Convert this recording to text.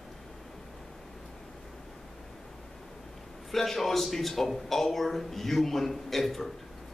Flesh always speaks of our human effort.